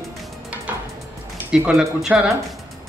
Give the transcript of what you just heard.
Y con la cuchara.